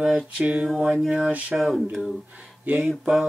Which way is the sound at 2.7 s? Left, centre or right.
Right.